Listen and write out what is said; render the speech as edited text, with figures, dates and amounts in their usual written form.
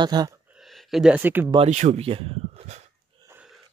था कि जैसे कि बारिश हुई है।